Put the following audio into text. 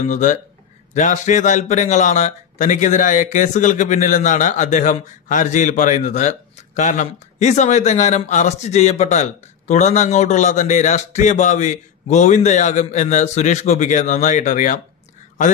രാഷ്ട്രീയ താൽപര്യങ്ങളാണ് തനിക്കെതിരായ കേസുകൾക്ക് പിന്നിലെന്നാണ് അദ്ദേഹം ഹർജിയിൽ പറയുന്നത്. കാരണം ഈ സമയത്തെങ്ങാനും അറസ്റ്റ് ചെയ്യപ്പെട്ടാൽ തുടർന്നങ്ങോട്ടുള്ള തന്റെ രാഷ്ട്രീയ ഭാവി ഗോവിന്ദയാകും എന്ന് സുരേഷ് ഗോപിക്ക് നന്നായിട്ടറിയാം.